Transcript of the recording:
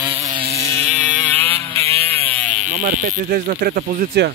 Номер 5 излезе на трета позиция.